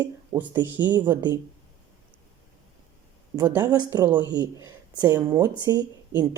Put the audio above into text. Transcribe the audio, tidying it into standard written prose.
У стихії води. Вода в астрології – це емоції,